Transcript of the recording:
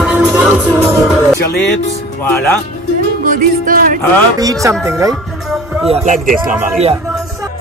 Your lips, voila. Body start. Up. Eat something, right? Yeah. Like this normally. Yeah.